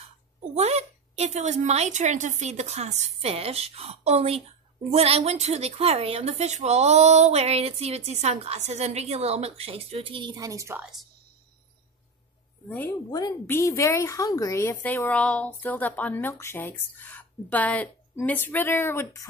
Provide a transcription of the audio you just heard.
What if it was my turn to feed the class fish, only when I went to the aquarium, the fish were all wearing itsy bitsy sunglasses and drinking little milkshakes through teeny tiny straws? They wouldn't be very hungry if they were all filled up on milkshakes, but Miss Ritter would